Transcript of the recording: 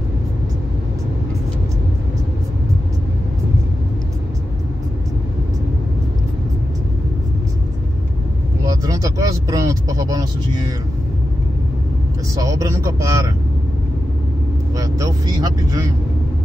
O ladrão tá quase pronto para roubar nosso dinheiro. Essa obra nunca para. Vai até o fim rapidinho.